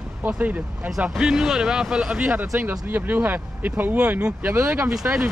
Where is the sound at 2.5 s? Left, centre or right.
Right.